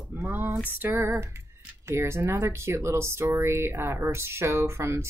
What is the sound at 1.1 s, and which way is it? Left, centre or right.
Speech, right.